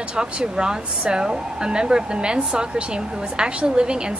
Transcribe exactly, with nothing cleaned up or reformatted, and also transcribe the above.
Talk to Ron So, a member of the men's soccer team who was actually living and